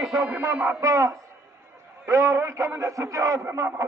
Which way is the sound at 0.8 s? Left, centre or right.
Right.